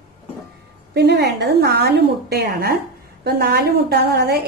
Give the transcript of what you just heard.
പിന്നെ വേണ്ടത് 4 മുട്ടയാണ്. അപ്പൊ 4 മുട്ട എന്ന് പറയുന്നത്